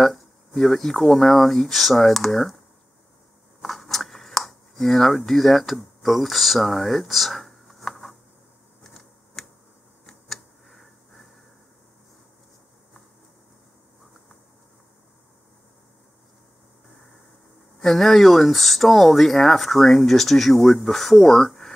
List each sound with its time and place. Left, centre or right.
0.0 s speech: centre
3.6 s speech: centre
7.9 s a sound: centre
10.0 s tick-tock: centre
10.7 s a sound: centre
17.7 s speech: centre